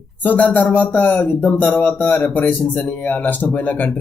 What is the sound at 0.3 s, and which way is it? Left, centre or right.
Speech, left.